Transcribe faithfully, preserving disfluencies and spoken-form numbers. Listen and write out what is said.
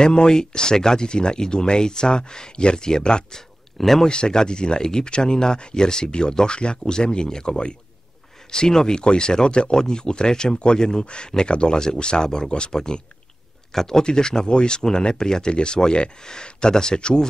Nemoj se gaditi na Idumejca, jer ti je brat. Nemoj se gaditi na Egipćanina, jer si bio došljak u zemlji njegovoj. Sinovi koji se rode od njih u trećem koljenu, neka dolaze u sabor Gospodnji. Kad otideš na vojsku na neprijatelje svoje, tada se čuvaj.